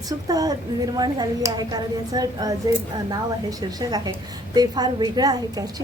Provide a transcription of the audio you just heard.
उत्सुकता निर्माण झालेली आहे, कारण याचं जे नाव आहे, शीर्षक आहे, ते फार वेगळं आहे, कॅची.